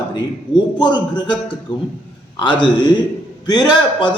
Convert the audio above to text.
மாதிரி ஒவ்வொரு கிரகத்துக்கும் அது பிற